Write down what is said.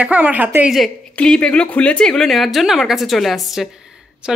দেখো আমার হাতে এই যে ক্লিপ এগুলো খুলেছি, এগুলো নেওয়ার জন্য আমার কাছে চলে আসছে। চলো।